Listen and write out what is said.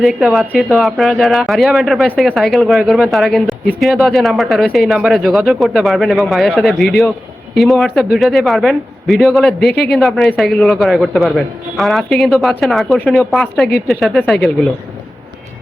দেখতে পাচ্ছি। তো আপনারা যারা মারিয়াম এন্টারপ্রাইজ থেকে সাইকেল ক্রয় করবেন, তারা কিন্তু স্ক্রিনে দেওয়া যে নাম্বারটা রয়েছে, এই নাম্বারে যোগাযোগ করতে পারবেন এবং ভাইয়ের সাথে ভিডিও, ইমো, হোয়াটসঅ্যাপ দুইটাতেই পারবেন। ভিডিও কলে দেখে কিন্তু আপনারা এই সাইকেলগুলো ক্রয় করতে পারবেন। আর আজকে কিন্তু পাচ্ছেন আকর্ষণীয় 5টা গিফটের সাথে সাইকেলগুলো।